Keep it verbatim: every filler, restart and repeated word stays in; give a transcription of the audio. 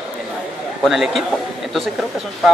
en, con el equipo. Entonces creo que es un trabajo.